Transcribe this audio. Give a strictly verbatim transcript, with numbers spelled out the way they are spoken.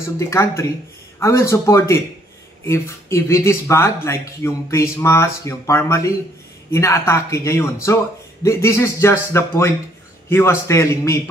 Of the country, I will support it. If if it is bad, like yung face mask, yung Pharmally, inaatake niya yun. So, th- this is just the point he was telling me.